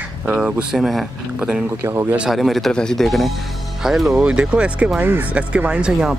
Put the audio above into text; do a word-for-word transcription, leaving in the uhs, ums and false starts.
गुस्से में हैं, पता नहीं उनको क्या हो गया। सारे मेरी तरफ ऐसे देख रहे हैं। हेलो, देखो एसके वाइन्स, SK wines है यहाँ।